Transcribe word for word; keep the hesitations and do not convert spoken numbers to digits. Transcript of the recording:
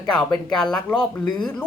กล่าวเป็นการลักลอบหรือ